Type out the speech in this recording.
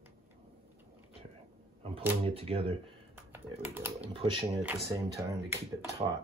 Okay, I'm pulling it together. There we go. And pushing it at the same time to keep it taut.